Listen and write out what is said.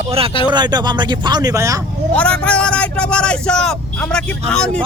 ওরা কয় ওরাই টপ, আমরা কি ফাউনি ভাইয়া? ওরা কয় ওরাই টপ ওরাই সব, আমরা কি পাওনি?